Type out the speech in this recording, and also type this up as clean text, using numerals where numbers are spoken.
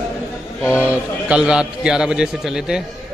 और कल रात 11 बजे से चले थे।